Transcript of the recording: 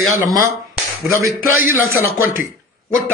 Yalama, vous avez trahi Lansana Conté.